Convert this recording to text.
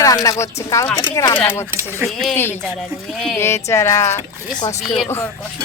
রান্না করছে, কালকে থেকে রান্না করছে। বেচারা রে। বেচারা, কষ্ট। বিয়ের পর কষ্ট।